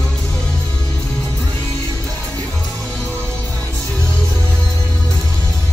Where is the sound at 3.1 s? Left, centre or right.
Centre.